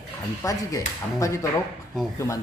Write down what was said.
안 빠지도록 그.